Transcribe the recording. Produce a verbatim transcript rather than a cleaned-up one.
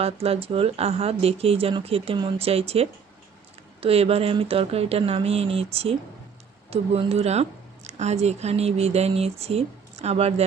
পাতলা ঝোল, আহা, দেখেই যেন খেতে মন চাইছে। তো এবারে আমি তরকারিটা নামিয়ে নিচ্ছি। তো বন্ধুরা, আজ এখানেই বিদায় নিচ্ছি, আবার।